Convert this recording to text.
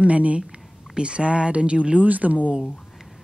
Many, be sad and you lose them all.